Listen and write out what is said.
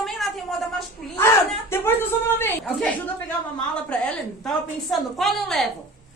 Também lá tem moda masculina. Ah, depois nós vamos lá ver. Ok. Me ajuda a pegar uma mala pra Ellen? Tava pensando, qual eu levo?